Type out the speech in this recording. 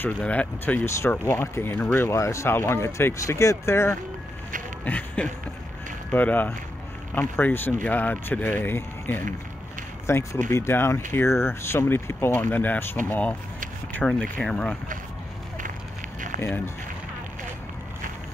Than that until you start walking and realize how long it takes to get there. But I'm praising God today and thankful to be down here. So many people on the National Mall. Turn the camera and